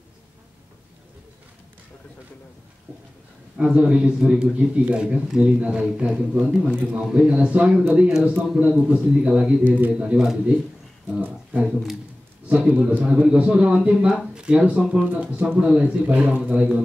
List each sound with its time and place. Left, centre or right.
3.5 s a man's voice: centre
10.1 s a man's voice: centre
11.1 s a man's voice: right